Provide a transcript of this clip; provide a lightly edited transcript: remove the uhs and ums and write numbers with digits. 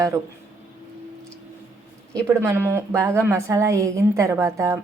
ఇప్పుడు మనము బాగా మసాలా వేగిన తర్వాత.